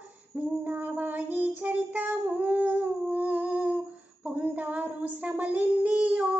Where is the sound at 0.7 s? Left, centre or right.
Right.